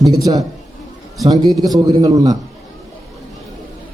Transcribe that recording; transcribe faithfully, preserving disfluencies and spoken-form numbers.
മികച്ച സാങ്കേതിക സൗകര്യങ്ങളുള്ള.